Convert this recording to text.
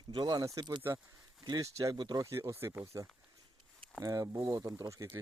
Бджола не сиплеться, кліщ якби трохи осипався. Було там трошки.